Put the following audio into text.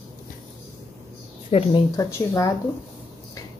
Fermento ativado.